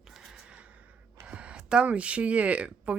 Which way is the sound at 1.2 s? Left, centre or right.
Centre.